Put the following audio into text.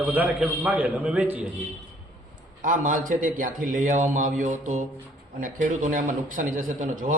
વધારે ખેડૂત માગે એટલે અમે વેચીએ છીએ. આ માલ છે તે ક્યાંથી લઈ આવવામાં આવ્યો હતો અને ખેડૂતોને આમાં નુકસાની જશે તેનો જવાબ?